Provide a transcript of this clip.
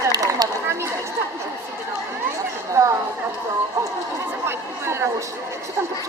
Kamil, idź tam usiądź sobie na Tak, a co? Czy tam to.